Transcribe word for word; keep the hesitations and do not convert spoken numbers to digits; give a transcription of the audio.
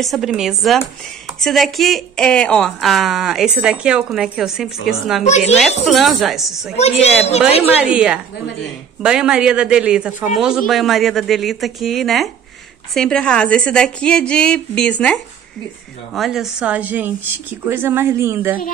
Sobremesa. Esse daqui é, ó, a, esse daqui é o, como é que eu sempre esqueço o nome dele? Não é flan já, isso aqui é banho-maria. Banho-maria da Delita, famoso banho-maria da Delita aqui, né? Sempre arrasa. Esse daqui é de bis, né? Bis. Olha só, gente, que coisa mais linda.